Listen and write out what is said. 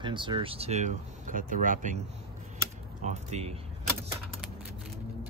Pincers to cut the wrapping off the fence.